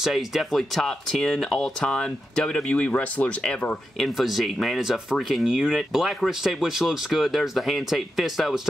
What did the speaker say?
Say he's definitely top 10 all-time WWE wrestlers ever in physique. Man is a freaking unit. Black wrist tape, which looks good. There's the hand tape fist I was